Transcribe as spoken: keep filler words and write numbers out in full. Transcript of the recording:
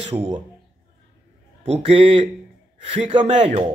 Porque fica melhor.